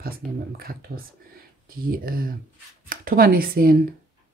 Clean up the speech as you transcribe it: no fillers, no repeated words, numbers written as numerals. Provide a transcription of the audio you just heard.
Passen hier mit dem Kaktus. Die Tupper nicht sehen.